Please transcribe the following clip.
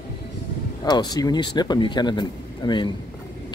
Oh, see, when you snip them, you can't even, I mean,